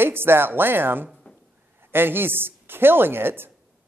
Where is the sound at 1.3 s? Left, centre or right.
Left.